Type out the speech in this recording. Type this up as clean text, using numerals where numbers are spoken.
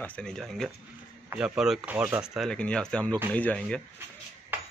यहाँ से नहीं जाएंगे। यहाँ पर एक और रास्ता है, लेकिन यहाँ से हम लोग नहीं जाएंगे।